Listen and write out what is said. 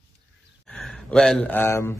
Well,